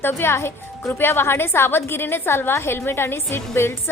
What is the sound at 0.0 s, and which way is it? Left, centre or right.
A woman's voice, left.